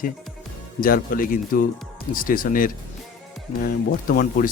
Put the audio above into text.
যার ফলে কিন্তু স্টেশনের বর্তমান।